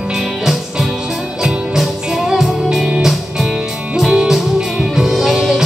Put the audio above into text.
留下成瘾的罪。